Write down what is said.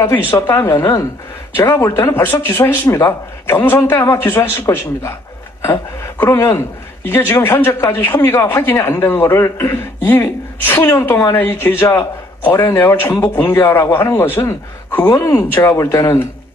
있었다면은 제가 볼 때는 벌써 기소했습니다. 경선 때 아마 기소했을 것입니다. 그러면 이게 지금 현재까지 혐의가 확인이 안 된 거를 이 수년 동안의 이 계좌 거래 내역을 전부 공개하라고 하는 것은 그건 제가 볼 때는.